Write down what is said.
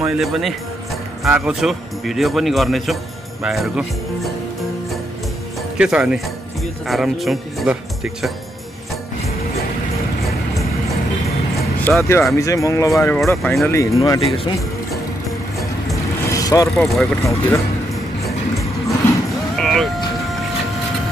मैले पनि आएको छु, भिडियो पनि गर्नेछु भाइहरूको। के छ अनि? आराम छौँ ल, ठिक छ। साथी हामी चाहिँ मङ्गलबारेबाट फाइनली हिँड्नु आँटेको छौँ सर्प भएको ठाउँतिर।